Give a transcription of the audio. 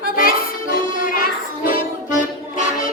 Весну красну вітаємо.